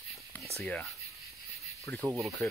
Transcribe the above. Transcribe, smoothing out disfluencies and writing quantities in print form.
So yeah, pretty cool little critter.